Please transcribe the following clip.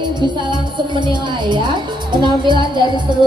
Bisa langsung menilai ya penampilan dari seluruh.